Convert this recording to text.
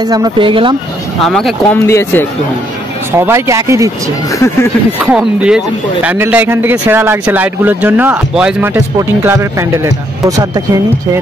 আমরা পেয়ে গেলাম। আমাকে কম দিয়েছে একটু, সবাইকে একই দিচ্ছে, কম দিয়েছে। প্যান্ডেলটা এখান থেকে সেরা লাগছে লাইটগুলোর জন্য। বয়েজ মাঠে স্পোর্টিং ক্লাবের প্যান্ডেল এটা। প্রসাদটা খেয়ে নিই, খেয়ে।